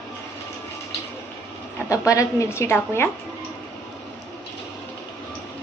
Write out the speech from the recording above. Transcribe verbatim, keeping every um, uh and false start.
आता परत मिरची टाकूया.